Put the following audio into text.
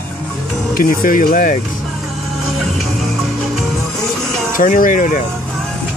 Can you feel your legs? Turn the radio down.